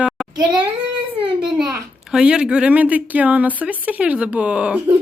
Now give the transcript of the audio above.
Göremediniz mi beni? Hayır, göremedik ya. Nasıl bir sihirdi bu?